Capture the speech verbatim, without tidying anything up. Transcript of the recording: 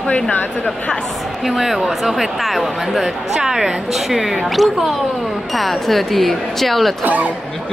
会拿这个 pass，因为我就会带我们的家人去 Google。他特地 gel 了头。